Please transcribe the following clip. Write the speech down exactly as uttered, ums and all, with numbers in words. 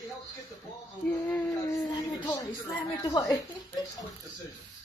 Yay. Slam your toy, slam your toy.